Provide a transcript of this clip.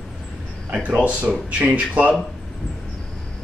I could also change club.